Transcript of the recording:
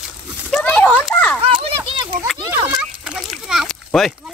त्यो मेरो हो त। ओइ।